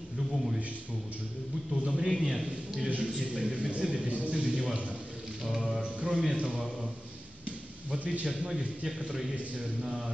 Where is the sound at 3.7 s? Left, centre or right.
Right.